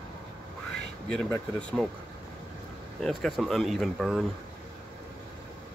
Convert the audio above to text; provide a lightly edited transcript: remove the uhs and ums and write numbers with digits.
Getting back to the smoke. Yeah, it's got some uneven burn.